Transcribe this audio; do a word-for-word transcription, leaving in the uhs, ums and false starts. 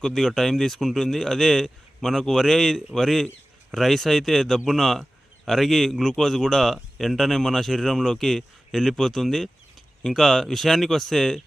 కొద్దిగా టైం తీసుకుంటుంది. అదే మనకు వరి వరి రైస్ అయితే దబ్బున అరిగి గ్లూకోజ్ కూడా వెంటనే మన శరీరంలోకి వెళ్ళిపోతుంది. ఇంకా విషయానికి వస్తే.